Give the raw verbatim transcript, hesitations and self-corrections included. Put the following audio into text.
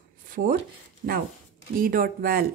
four. Now E dot val.